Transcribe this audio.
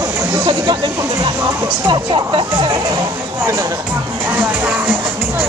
Because he got them from the black market.